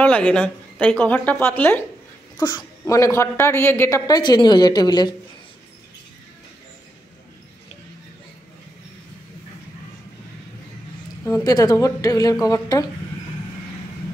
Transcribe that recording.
লাগে না, তাই কভারটা পাতলে খুব মানে ঘরটার ইয়ে গেট আপটাই চেঞ্জ হয়ে যায় টেবিলের। এখন পেতে দেবো টেবিলের কভারটা।